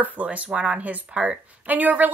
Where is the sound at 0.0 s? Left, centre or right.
Right.